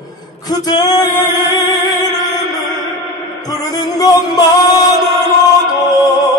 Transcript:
그대의 이름을 부르는 것만으로도.